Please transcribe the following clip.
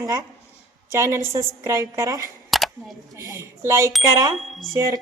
सांगा, channel subscribe करा, like करा, शेअर.